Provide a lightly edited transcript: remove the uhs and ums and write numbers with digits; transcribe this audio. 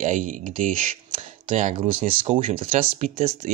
když to nějak různě zkouším. Tak třeba speed test.